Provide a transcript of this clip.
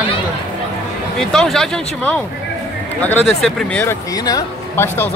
Então, já de antemão, agradecer primeiro aqui, né? Pastelzão.